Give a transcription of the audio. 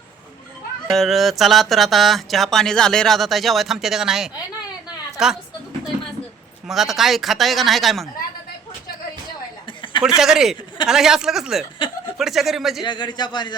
तर चला, तर आता चहा पाणी झालंय. राधा ताई जेवाय थांबते का नाही? नाही नाही. का? आता नुसतं दुखतंय माझं. मग आता काय खाताय का नाही काय मग? पुढच्या घरी जेवायला. पुढच्या घरी? आला हे असलं कसलं पुढच्या घरी म्हणजे? या घरी चहा पाणी.